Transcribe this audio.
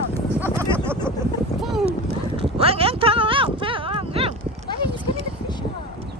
Why are you putting the fish up?